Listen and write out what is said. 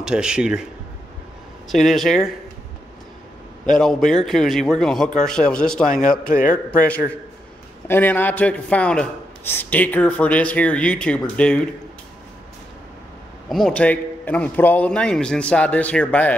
Contest shooter. See this here? That old beer koozie, we're gonna hook ourselves this thing up to the air compressor. And then I took and found a sticker for this here YouTuber dude. I'm gonna take and I'm gonna put all the names inside this here bag.